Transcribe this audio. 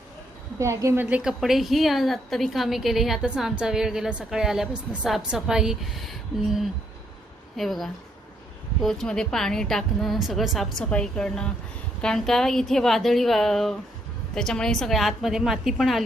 बॅगेमधले कपडेही आज आत्ता रिकामे केले. ह्यातच आमचा वेळ गेला सकाळी आल्यापासून साफसफाई. हे बघा, कोचमध्ये पाणी टाकणं, सगळं साफसफाई करणं, कारण का इथे वादळी त्याच्यामुळे सगळ्या आतमध्ये माती पण आली.